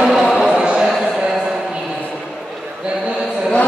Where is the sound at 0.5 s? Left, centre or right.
Centre.